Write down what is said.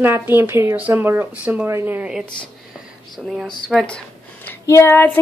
Not the Imperial symbol right there. It's something else. But yeah, I think.